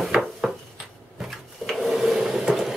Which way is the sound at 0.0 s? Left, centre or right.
Centre.